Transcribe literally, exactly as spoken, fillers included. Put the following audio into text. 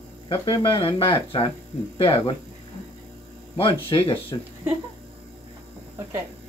Kapi man matsan peagun. Mon sigasin. Okay.